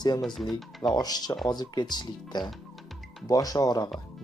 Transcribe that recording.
Semizlik va oshiqcha ozib ketishlikda, bosh og'rig'i.